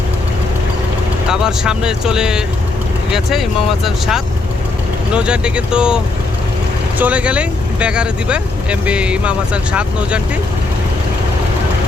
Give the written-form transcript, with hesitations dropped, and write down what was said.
আবার সামনে চলে গেছে ইমাম হাসান 7 নৌযানটি কিন্তু চলে গেলেই ব্যাগারে দিবে এমবি ইমাম হাসান 7 নৌযানটি।